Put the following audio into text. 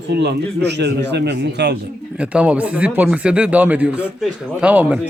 Kullandık. Müşterimiz de memnun kaldı. Tamam abi, sizi Pormix'e de devam ediyoruz. Tamam ben.